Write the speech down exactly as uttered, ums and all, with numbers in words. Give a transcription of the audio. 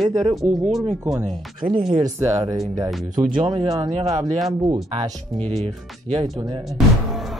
داره عبور می‌کنه. خیلی حرص داره این دیوث. تو جام جهانی قبلی هم بود، اشک می‌ریخت، یادتونه؟